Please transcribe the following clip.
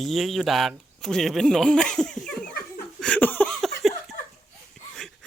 อยู่ดากผู้นี้เป็นหนองใน